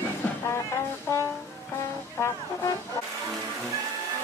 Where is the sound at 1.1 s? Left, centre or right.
Left.